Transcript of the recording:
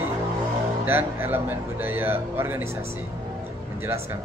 Dan elemen budaya organisasi menjelaskan.